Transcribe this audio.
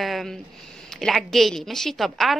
العجالي ماشي. طب اعرف.